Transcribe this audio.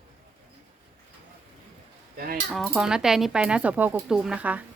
อ๋อของนาแตนี่ไปนะสพกกตูมนะคะ